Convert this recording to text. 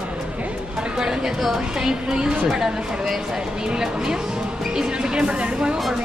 Recuerden que todo está incluido para la cerveza, el vino y la comida. Y si no se quieren perder el juego, ordenen.